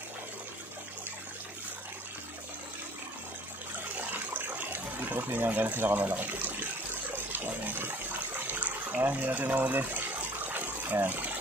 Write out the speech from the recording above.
Dito kasi niya gano'n sila kalalaki. Okay. Ah, hindi natin mahuli. Ayan.